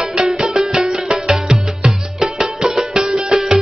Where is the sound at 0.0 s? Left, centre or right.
Centre.